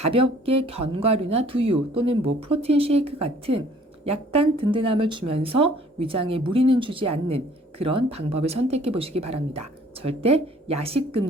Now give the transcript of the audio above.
가볍게 견과류나 두유 또는 프로틴 쉐이크 같은 약간 든든함을 주면서 위장에 무리는 주지 않는 그런 방법을 선택해 보시기 바랍니다. 절대 야식 금지.